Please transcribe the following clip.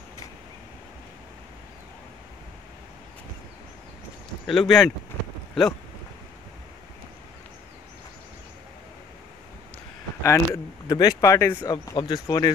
Hey, look behind. Hello. And the best part is of this phone is